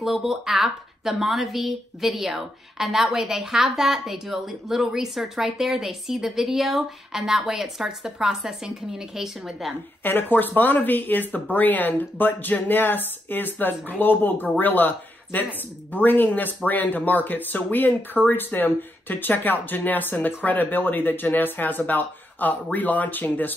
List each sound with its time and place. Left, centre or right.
0.0 s speech: centre
10.0 s speech: left